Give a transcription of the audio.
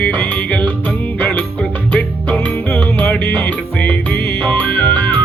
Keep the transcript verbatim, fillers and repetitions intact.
எதிரிகள் தங்களுக்குள் வெட்டுண்டு மடிய செய்தீர்.